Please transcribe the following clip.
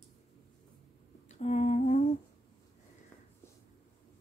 Aww.